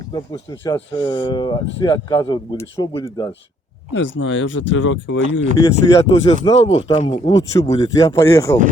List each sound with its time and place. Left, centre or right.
0.1 s speech: centre
3.9 s speech: left
5.5 s speech: centre